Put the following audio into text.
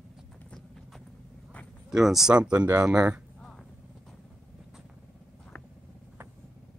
Doing something down there.